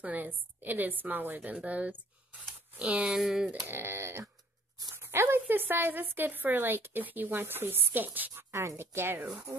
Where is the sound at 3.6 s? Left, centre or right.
Right.